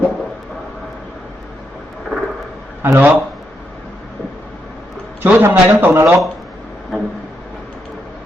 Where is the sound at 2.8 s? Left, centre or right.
Right.